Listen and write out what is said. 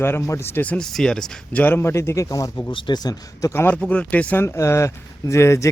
Jayrambati station CRS, Jayrambati থেকে Kamarpukur station. তো Kamarpukur station যে